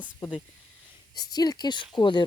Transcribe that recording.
Господи, стільки шкоди.